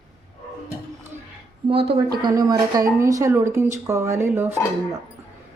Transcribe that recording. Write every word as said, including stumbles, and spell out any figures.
మూత పెట్టుకొని మరొక ఐదు నిమిషాలు ఉడికించుకోవాలి లో ఫ్లేమ్లో.